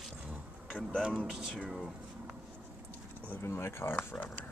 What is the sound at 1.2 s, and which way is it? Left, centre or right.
Speech, centre.